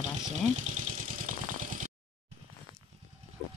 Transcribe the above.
ပါရှင်။